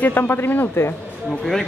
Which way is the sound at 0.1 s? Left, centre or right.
Left.